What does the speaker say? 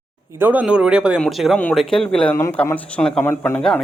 இதோட அந்த ஒரு வீடியோ பதிவை முடிச்சுக்கிறோம். உங்களுடைய கேள்விகளை இருந்தாலும் கமெண்ட் செக்ஷனில் கமெண்ட் பண்ணுங்கள்.